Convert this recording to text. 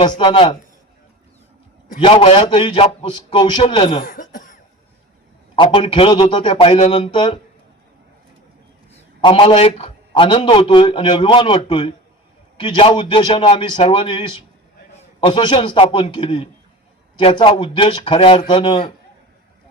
असताना या वयातही ज्या कौशल्यानं आपण खेळत होतो, ते पाहिल्यानंतर आम्हाला एक आनंद होतोय आणि अभिमान वाटतोय की ज्या उद्देशानं आम्ही सर्वांनी असोसिएशन स्थापन केली, त्याचा उद्देश खऱ्या अर्थानं.